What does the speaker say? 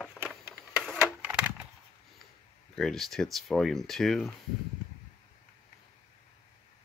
Greatest Hits Volume 2.